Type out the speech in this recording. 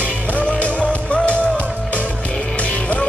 I want more.